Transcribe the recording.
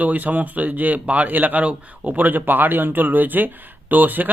ওই সমস্ত যে পাহাড় এলাকার ওপরে যে পাহাড়ি অঞ্চল রয়েছে, তো সেখানে।